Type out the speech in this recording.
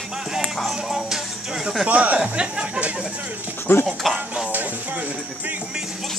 Come on, cotton balls. What the fuck? Come on, cotton balls.